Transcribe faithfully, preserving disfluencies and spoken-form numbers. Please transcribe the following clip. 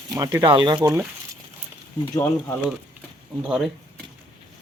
মাটিটা আলগা করলে জল ভালো ধরে।